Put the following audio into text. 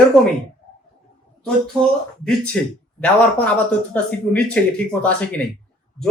এরকমই তথ্য দিচ্ছে, দেওয়ার পর আবার তথ্যটা সিপিইউ নিচ্ছে যে ঠিক মতো আছে কি নেই।